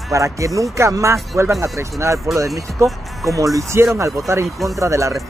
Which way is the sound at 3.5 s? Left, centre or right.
Right.